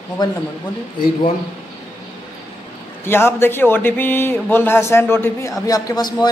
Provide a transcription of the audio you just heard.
Mobile number बोलिए। 81। यहाँ पर देखिए OTP बोल रहा है, सेंड OTP। अभी आपके पास मोबाइल।